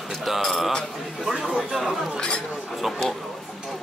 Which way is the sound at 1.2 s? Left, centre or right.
Centre.